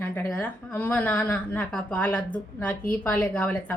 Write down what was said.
అంటాడు కదా, అమ్మ నాన్న నాకు ఆ పాలద్దు, నాకు ఈ పాలే కావాలి.